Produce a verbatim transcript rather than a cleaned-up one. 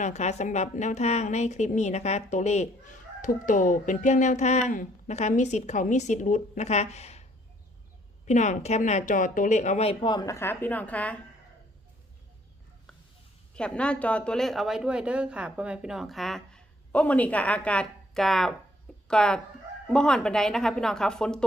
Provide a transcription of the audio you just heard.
น้องคะสำหรับแนวทางในคลิปนี้นะคะ ตัวเลขทุกตัวเป็นเพียงแนวทางนะคะ มีสิทธิ์เขามีสิทธิ์หลุดนะคะ พี่น้องแคปหน้าจอตัวเลขเอาไว้พร้อมนะคะ พี่น้องคะ แคปหน้าจอตัวเลขเอาไว้ด้วยเด้อค่ะพ่อแม่พี่น้องคะโอ้มื้อนี้ก็อากาศกะ กะบ่ฮ้อนปานใดนะคะ พี่น้องคะฝนตก